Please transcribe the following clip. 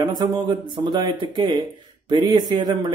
சமுதாயத்துக்கே பெரிய சேதம்.